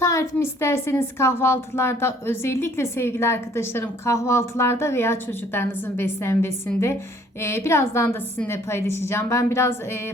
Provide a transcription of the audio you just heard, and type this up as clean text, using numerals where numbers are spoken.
Tarifimi isterseniz kahvaltılarda, özellikle sevgili arkadaşlarım kahvaltılarda veya çocuklarınızın beslenmesinde birazdan da sizinle paylaşacağım. Ben biraz